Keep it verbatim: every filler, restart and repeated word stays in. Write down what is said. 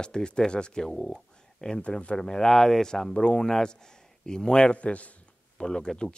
Tristezas que hubo, entre enfermedades, hambrunas y muertes, por lo que tú quieras.